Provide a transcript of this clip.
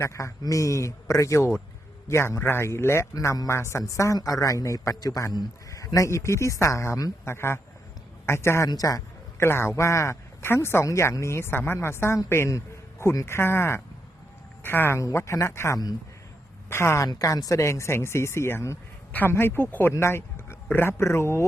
นะคะมีประโยชน์อย่างไรและนำมาสรรสร้างอะไรในปัจจุบัน ใน EP ที่ 3 นะคะ อาจารย์จะกล่าวว่าทั้งสองอย่างนี้สามารถมาสร้างเป็นคุณค่าทางวัฒนธรรม ผ่านการแสดงแสงสีเสียงทำให้ผู้คนได้รับรู้